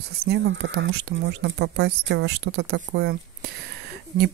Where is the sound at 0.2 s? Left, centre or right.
Right.